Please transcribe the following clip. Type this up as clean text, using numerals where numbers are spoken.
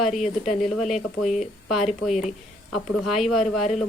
ఎదుట నిలువలేక పారిపోయిరి. అప్పుడు హాయివారు వారిలో